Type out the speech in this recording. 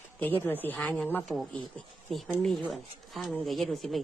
เดี๋ยวยายดวนสิหาหยังมาปลูกอีก นี่มันมีอยู่อันข้างหนึ่ง เดี๋ยวยายดวนสิมา